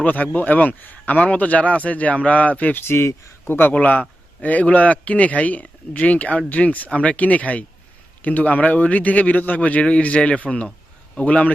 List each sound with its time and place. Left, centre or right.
0.0 s speech: left
2.7 s speech: left
3.4 s a man's voice: left